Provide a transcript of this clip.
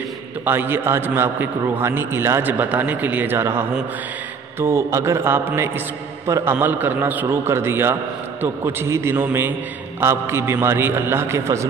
तो आइए आज मैं आपको एक रूहानी इलाज बताने के लिए जा रहा हूँ। तो अगर आपने इस पर अमल करना शुरू कर दिया तो कुछ ही दिनों में आपकी बीमारी अल्लाह के फ़ज़ल।